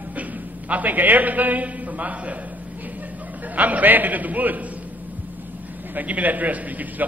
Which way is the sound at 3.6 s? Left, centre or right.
Right.